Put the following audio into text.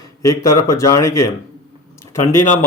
એક તરફ જાણે કે ઠંડીના.